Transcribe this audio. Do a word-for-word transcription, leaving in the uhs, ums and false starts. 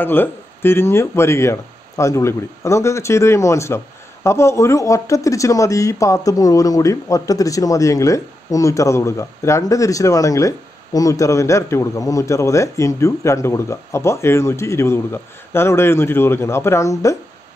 തിരിഞ്ഞ് വരികയാണ് അതിന്റെ ഉള്ളിൽ കൂടി. അത് നമുക്ക് ചെയ്ത് കഴിയുമ്പോൾ മനസ്സിലാവും. അപ്പോൾ ഒരു ഒറ്റ തിരിച്ചിൽ മതി, ഈ പാത്ത് മുഴുവനും കൂടിയും ഒറ്റ തിരിച്ചിൽ മതിയെങ്കിൽ മുന്നൂറ്ററുപത് കൊടുക്കുക. രണ്ട് തിരിച്ചിൽ വേണമെങ്കിൽ മുന്നൂറ്ററുപതിന്റെ ഇരട്ടി കൊടുക്കുക, മുന്നൂറ്ററുപത് ഇൻറ്റു രണ്ട് കൊടുക്കുക. അപ്പോൾ എഴുന്നൂറ്റി ഇരുപത് കൊടുക്കുക. ഞാനിവിടെ എഴുന്നൂറ്റി ഇരുപത് കൊടുക്കുകയാണ്. അപ്പോൾ രണ്ട്